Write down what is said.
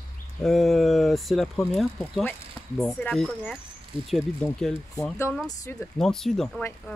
C'est la première pour toi? Ouais, bon. C'est la première. Et tu habites dans quel coin? Dans Nantes Sud. Nantes Sud? Ouais.